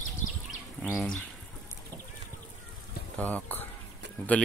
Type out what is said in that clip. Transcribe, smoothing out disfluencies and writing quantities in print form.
Так, вдали.